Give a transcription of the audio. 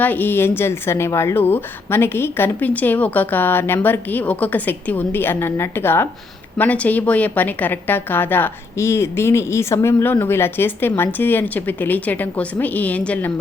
ఈ ఏంజల్స్ అనేవాళ్ళు మనకి కనిపించే ఒక్కొక్క నెంబర్కి ఒక్కొక్క శక్తి ఉంది అని అన్నట్టుగా మనం చేయబోయే పని కరెక్టా కాదా, ఈ సమయంలో నువ్వు ఇలా చేస్తే మంచిది అని చెప్పి తెలియచేయడం కోసమే ఈ ఏంజల్ నెంబర్.